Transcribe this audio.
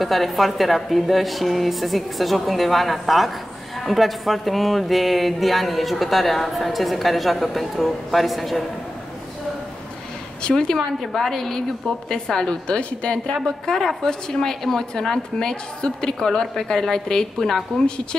Jucătoare foarte rapidă și, să zic, să joc undeva în atac. Îmi place foarte mult de Diani, jucătoarea franceză care joacă pentru Paris Saint-Germain. Și ultima întrebare, Liviu Pop te salută și te întreabă care a fost cel mai emoționant meci sub tricolor pe care l-ai trăit până acum și ce